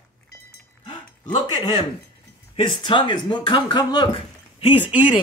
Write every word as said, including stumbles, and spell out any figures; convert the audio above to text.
Look at him. His tongue is moving. Come, come look. He's eating.